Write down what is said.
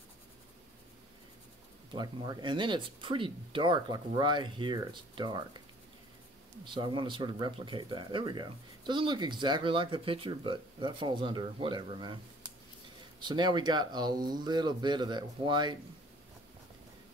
Black mark. And then it's pretty dark, like right here, it's dark. So I want to sort of replicate that. There we go. Doesn't look exactly like the picture, but that falls under whatever, man. So now we got a little bit of that white.